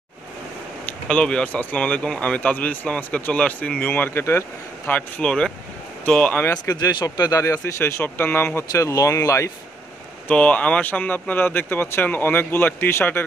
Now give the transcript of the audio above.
Hello viewers, আসসালামু আলাইকুম। আমি তাজবির ইসলাম, আজকে চলে আসছি নিউ মার্কেটের থার্ড ফ্লোরে। তো আমি আজকে যে শপটায় দাঁড়িয়ে আছি সেই শপটার নাম হচ্ছে লং লাইফ। তো আমার সামনে আপনারা দেখতে পাচ্ছেন অনেকগুলো টি শার্টের।